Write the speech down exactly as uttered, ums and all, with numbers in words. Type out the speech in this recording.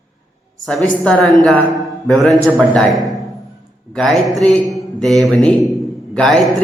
సవిస్తరంగా వివరించబడ్డాయి. గాయత్రి దేవిని గాయత్రి.